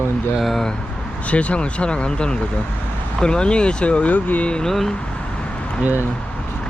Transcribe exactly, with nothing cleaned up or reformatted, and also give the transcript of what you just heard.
이제 세상을 살아간다는 거죠. 그럼 안녕히 계세요. 여기는 예.